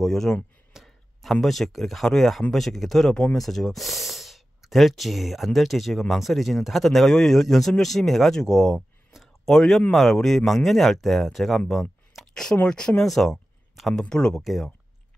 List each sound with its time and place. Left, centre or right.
0.0 s speech: centre
12.2 s a sound: centre
12.6 s speech: centre
14.0 s speech: centre